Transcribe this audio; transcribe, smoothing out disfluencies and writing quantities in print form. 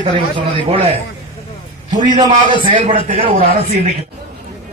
தலைவர் சொன்னதை போல துரிதமாக செயல்படுத்துகிற ஒரு அரசு இன்றைக்கு.